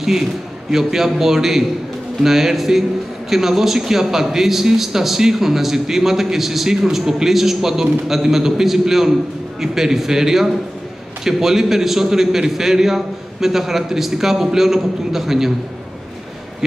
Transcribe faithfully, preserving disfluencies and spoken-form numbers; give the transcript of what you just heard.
Η οποία μπορεί να έρθει και να δώσει και απαντήσεις στα σύγχρονα ζητήματα και στις σύγχρονες προκλήσεις που αντιμετωπίζει πλέον η περιφέρεια και πολύ περισσότερο η περιφέρεια με τα χαρακτηριστικά που πλέον αποκτούν τα Χανιά.